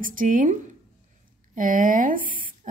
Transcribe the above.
16 S.